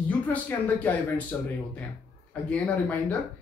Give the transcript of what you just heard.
Uterus के अंदर क्या इवेंट्स चल रहे होते हैं? Again a reminder.